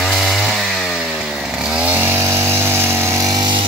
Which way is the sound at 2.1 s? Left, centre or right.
Right.